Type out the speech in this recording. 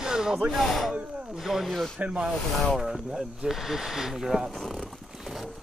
And I was like, oh, I was going, 10 miles an hour and ditched in the grass.